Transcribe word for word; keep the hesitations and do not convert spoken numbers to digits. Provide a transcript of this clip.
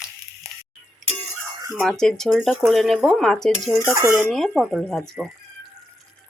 মাছের ঝোলটা করে নেব। মাছের ঝোলটা করে নিয়ে পটল ভাজবো।